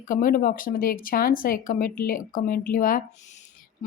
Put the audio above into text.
Comment बॉक्समध्ये एक छानसं एक कमेंट लिहा.